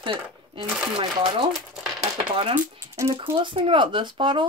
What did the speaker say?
Fit into my bottle at the bottom. And the coolest thing about this bottle